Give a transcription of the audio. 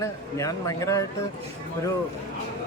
ഞാൻ ഭയങ്കരമായിട്ട് ഒരു